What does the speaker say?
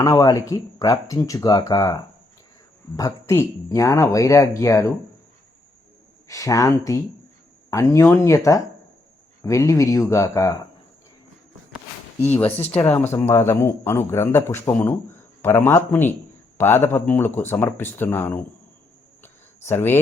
మానవాళికి ప్రాప్తించుగాక. భక్తి జ్ఞాన వైరాగ్యాలు, శాంతి, అన్యోన్యత వెల్లివిరియుగాక. ఈ వశిష్ఠరామ సంవాదము అను గ్రంథ పుష్పమును పరమాత్ముని పాదపద్మములకు సమర్పిస్తున్నాను. సర్వే.